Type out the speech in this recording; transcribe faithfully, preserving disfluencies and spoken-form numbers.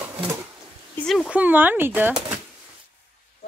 Bizim kum var mıydı?